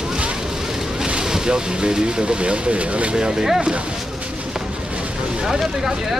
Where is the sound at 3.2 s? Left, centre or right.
Centre.